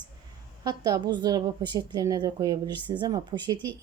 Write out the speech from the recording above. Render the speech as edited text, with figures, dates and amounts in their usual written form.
Hatta buzdolabı poşetlerine de koyabilirsiniz ama poşeti